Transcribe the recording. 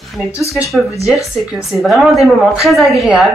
Mais tout ce que je peux vous dire, c'est que c'est vraiment des moments très agréables.